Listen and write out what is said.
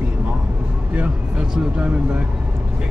Feet long. Yeah, that's a diamondback.